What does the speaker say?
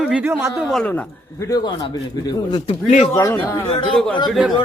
Video মাধ্যমে বলো না। ভিডিও করো না, ভিডিও। প্লিজ বলো না। ভিডিও করো, ভিডিও।